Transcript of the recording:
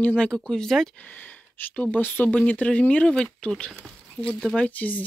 Не знаю, какой взять, чтобы особо не травмировать тут. Вот давайте.